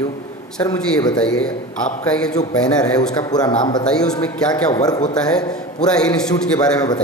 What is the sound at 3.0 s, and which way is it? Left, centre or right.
Speech, centre.